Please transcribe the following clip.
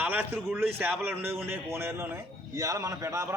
కాళహస్తి గుళ్ళు ఈ చేపలు ఉండే కోనేరులోనే. ఇవాళ మన పిఠాపురం.